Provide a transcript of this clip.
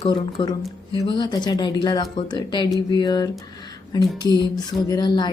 करून करून. हे बघा, त्याच्या डॅडीला दाखवतोय टेडी बिअर आणि गेम्स वगैरे.